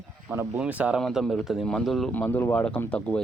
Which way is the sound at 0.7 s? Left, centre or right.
Right.